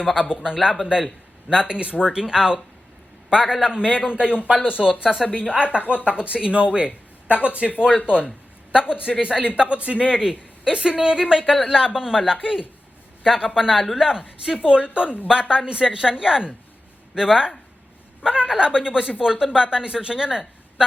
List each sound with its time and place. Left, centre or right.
0.4 s speech: centre
1.5 s speech: right
2.0 s speech: centre
5.1 s speech: centre
5.4 s speech: right
7.8 s speech: right
9.6 s speech: right
10.2 s speech: centre